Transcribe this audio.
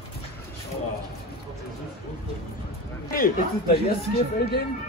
Ist das dein erstes GFL-Game?